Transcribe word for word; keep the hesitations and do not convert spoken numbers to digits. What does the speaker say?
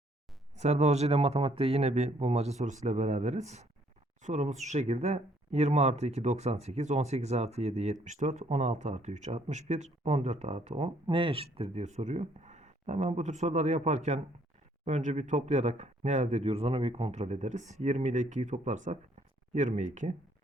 Serdar Hoca ile matematikte yine bir bulmaca sorusuyla beraberiz. Sorumuz şu şekilde: yirmi artı iki doksan sekiz, on sekiz artı yedi yetmiş dört, on altı artı üç altmış bir, on dört artı on ne eşittir diye soruyor. Hemen bu tür soruları yaparken önce bir toplayarak ne elde ediyoruz onu bir kontrol ederiz. yirmi ile ikiyi toplarsak yirmi iki.